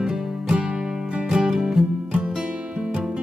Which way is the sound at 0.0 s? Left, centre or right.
Right.